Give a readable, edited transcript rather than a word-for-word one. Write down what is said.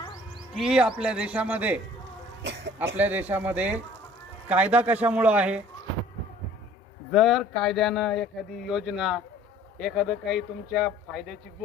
की आपल्या देशामध्ये कायदा कशामुळं आहे? जर कायद्यानं एखादी योजना, एखादं काही तुमच्या फायद्याची.